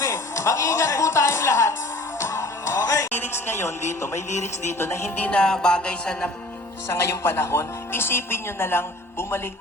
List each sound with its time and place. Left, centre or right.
0.0 s speech: left
2.2 s music: left
3.1 s a woman's voice: left
5.2 s music: centre
7.1 s a woman's voice: left